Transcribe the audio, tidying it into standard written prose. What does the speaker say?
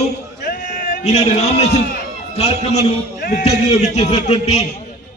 ఈనాటి నామినేషన్ కార్యక్రమాన్ని ముఖ్య అతిథిగా విచ్చేసినటువంటి.